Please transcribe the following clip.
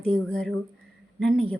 దేవ్ గారు నన్ను.